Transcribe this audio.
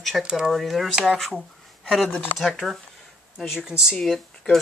Check that already. There's the actual head of the detector. As you can see, it goes